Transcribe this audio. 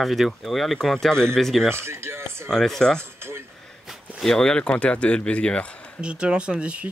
Vidéo. Et regarde les commentaires de LBS Gamer. Enlève ça. Et regarde les commentaires de LBS Gamer. Je te lance un défi.